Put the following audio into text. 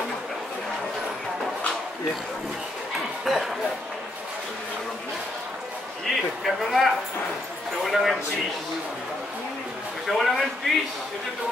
Ih kapinga souleng en pihs. Souleng en pihs, sohte